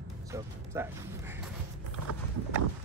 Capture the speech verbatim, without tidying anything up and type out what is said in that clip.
So it's all right.